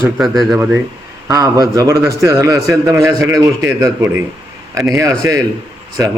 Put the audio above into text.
शकतात त्याच्यामध्ये. हां, बस जबरदस्ती झालं असेल तर मग ह्या सगळ्या गोष्टी येतात पुढे. आणि हे असेल.